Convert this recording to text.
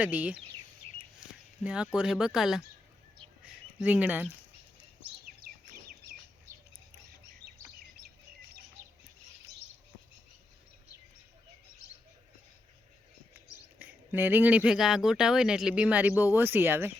દઈએ. ને આ કોર હે બકાલા રીંગણા. ને રીંગણી ભેગા આ ગોટા હોય ને એટલે બીમારી બહુ ઓછી આવે.